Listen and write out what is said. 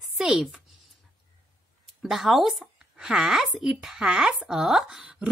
safe. The house has a